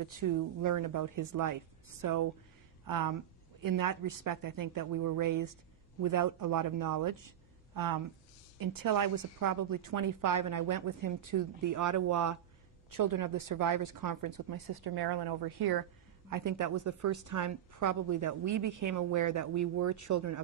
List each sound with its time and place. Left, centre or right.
0.0 s a woman's voice: right